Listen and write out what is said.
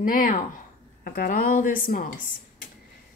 Now, I've got all this moss.